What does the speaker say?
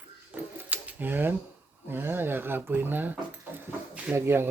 Yan. Yan, nagkakapoy na. Lagyan ko.